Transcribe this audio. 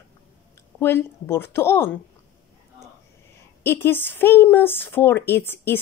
والبرتقال. It is famous for its